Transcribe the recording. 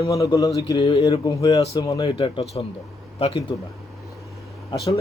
মনে করলাম যে কি এরকম হয়ে আছে মানে এটা একটা ছন্দ, তা কিন্তু না। আসলে।